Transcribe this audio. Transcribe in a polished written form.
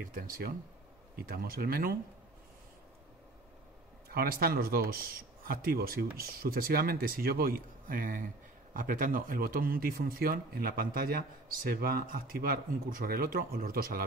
Tensión. Quitamos el menú. Ahora están los dos activos y sucesivamente, si yo voy apretando el botón multifunción, en la pantalla se va a activar un cursor, el otro o los dos a la